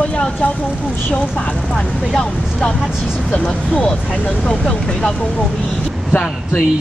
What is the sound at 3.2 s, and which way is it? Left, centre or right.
Speech, left.